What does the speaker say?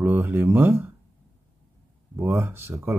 Buah sekolah.